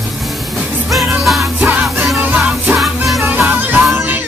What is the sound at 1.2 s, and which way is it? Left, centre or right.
Music, centre.